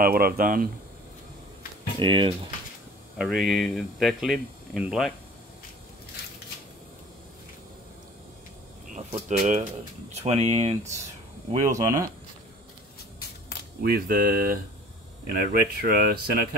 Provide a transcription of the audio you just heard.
What I've done is a rear decklid in black. I put the 20-inch wheels on it with the, you know, retro center